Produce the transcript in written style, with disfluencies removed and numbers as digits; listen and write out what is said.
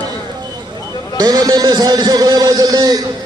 दोनों टीमें साइड से करो भाई जल्दी।